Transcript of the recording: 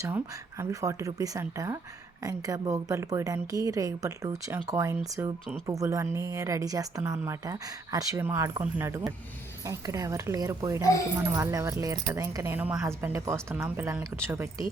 అవి 40 రూపీస్ అంట. ఇంకా భోగిపళ్ళు పోయడానికి రేగుపళ్ళు, కాయిన్స్, పువ్వులు అన్నీ రెడీ చేస్తున్నాం అనమాట. హర్షవేమో ఆడుకుంటున్నాడు. ఇక్కడ ఎవరు లేరు పోయడానికి, మన వాళ్ళు ఎవరు లేరు కదా. ఇంకా నేను మా హస్బెండే పోస్తున్నాం పిల్లల్ని కూర్చోబెట్టి.